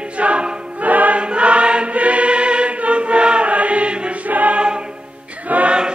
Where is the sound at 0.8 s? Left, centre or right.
Right.